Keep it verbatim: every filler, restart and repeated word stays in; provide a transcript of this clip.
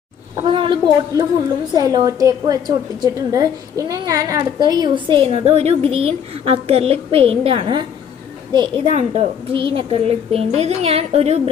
അപ്പോൾ നമ്മൾ ബോട്ടിൽ ഫുള്ളും സെലോ ടേപ്പ് വെച്ച് ഒട്ടിച്ചിട്ടുണ്ട്. ഇനി ഞാൻ അടുത്ത യൂസ് ചെയ്യുന്നത് ഒരു green acrylic paint ആണ്. ഇതാണ് കേട്ടോ green acrylic paint. ഇത് ഞാൻ ഒരു